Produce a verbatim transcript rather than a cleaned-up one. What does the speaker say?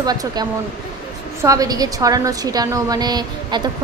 পারছো কেমন সব এদিকে ছড়ানো ছিটানো, মানে এতক্ষণ।